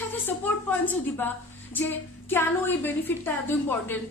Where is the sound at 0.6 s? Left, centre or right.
Centre.